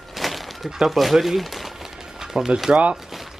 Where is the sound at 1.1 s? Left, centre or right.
Centre.